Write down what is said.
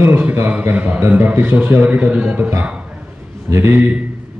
Terus kita lakukan Pak, dan bakti sosial kita juga tetap. Jadi.